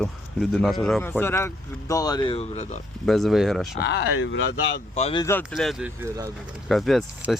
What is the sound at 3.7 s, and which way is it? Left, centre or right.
Speech, left.